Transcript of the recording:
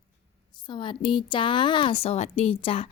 สวัสดีจ้า สวัสดีจ้า